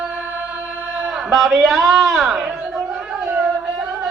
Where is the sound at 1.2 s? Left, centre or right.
Centre.